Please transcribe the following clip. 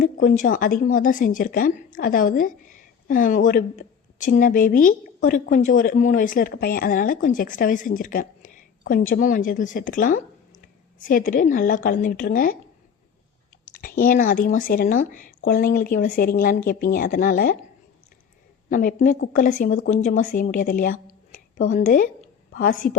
கொஞ்சம் அதிகமாக தான் செஞ்சுருக்கேன். அதாவது ஒரு சின்ன பேபி, ஒரு கொஞ்சம் ஒரு 3 வயசில் இருக்க பையன், அதனால் கொஞ்சம் எக்ஸ்ட்ராவே செஞ்சுருக்கேன். கொஞ்சமாக மஞ்சள் தூள் சேர்த்துக்கலாம். சேர்த்துட்டு நல்லா கலந்து விட்டுருங்க. ஏன் நான் அதிகமாக செய்கிறேன்னா குழந்தைங்களுக்கு எவ்வளோ செய்கிறீங்களான்னு கேட்பீங்க. அதனால் நம்ம எப்பவுமே குக்கரில் செய்யும்போது கொஞ்சமாக செய்ய முடியாது இல்லையா? இப்போ வந்து பாசி.